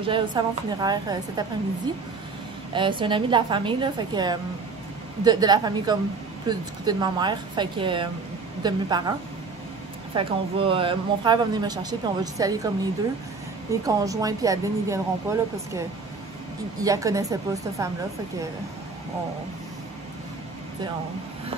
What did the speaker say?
J'aille au salon funéraire cet après-midi. C'est un ami de la famille, là, fait que de la famille comme plus du côté de ma mère, fait que de mes parents. Fait qu'on va, mon frère va venir me chercher, puis on va juste y aller comme les deux. Les conjoints puis Adeline, ils viendront pas, là, parce que ils la connaissaient pas, cette femme-là. Fait que on, t'sais, on.